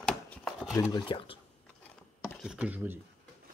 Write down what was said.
Des nouvelles cartes. C'est ce que je veux dire.